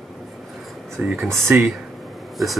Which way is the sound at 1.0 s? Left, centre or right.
Centre.